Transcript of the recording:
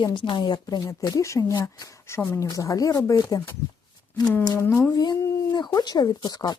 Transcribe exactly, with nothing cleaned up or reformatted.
Я не знаю, як прийняти рішення, що мені взагалі робити. Ну, він не хоче відпускати.